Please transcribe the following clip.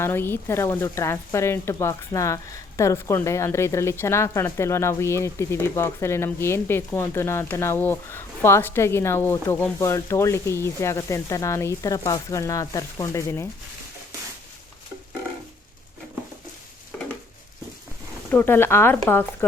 ನಾನು ಈ ಥರ ಒಂದು ಟ್ರಾನ್ಸ್ಪರೆಂಟ್ ಬಾಕ್ಸ್ನ ತರಿಸ್ಕೊಂಡೆ. ಅಂದರೆ ಇದರಲ್ಲಿ ಚೆನ್ನಾಗಿ ಕಾಣುತ್ತೆ ಅಲ್ವಾ, ನಾವು ಏನು ಇಟ್ಟಿದ್ದೀವಿ ಬಾಕ್ಸಲ್ಲಿ, ನಮ್ಗೆ ಏನು ಬೇಕು ಅಂತ ನಾವು ಫಾಸ್ಟಾಗಿ ನಾವು ತೊಗೊಳ್ಲಿಕ್ಕೆ ಈಸಿ ಆಗುತ್ತೆ ಅಂತ ನಾನು ಈ ಥರ ಬಾಕ್ಸ್ಗಳನ್ನ ತರಿಸ್ಕೊಂಡಿದ್ದೀನಿ. ಟೋಟಲ್ 6 ಬಾಕ್ಸ್ಗಳು.